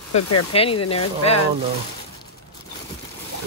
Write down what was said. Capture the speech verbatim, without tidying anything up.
Put a pair of panties in there, it's bad. Oh, no.